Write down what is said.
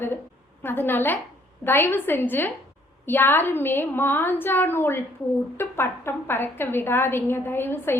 அதனால தயவு செஞ்சு யாருமே மாஞ்சா நூல் போட்டு பட்டம் பறக்க விடாதீங்க. தயவு செய்து.